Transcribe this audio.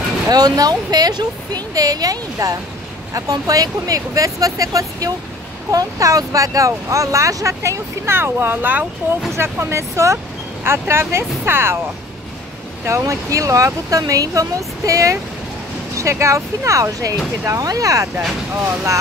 Eu não vejo o fim dele ainda. Acompanhe comigo, vê se você conseguiu contar os vagão. Ó, lá já tem o final, ó. Lá o povo já começou a atravessar, ó. Então aqui logo também vamos chegar ao final, gente. Dá uma olhada. Ó, lá.